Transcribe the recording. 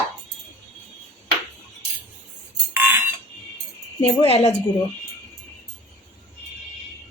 নেব এলাচ গুঁড়ো।